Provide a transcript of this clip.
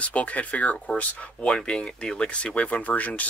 Bulkhead figure, of course, one being the Legacy Wave 1 version.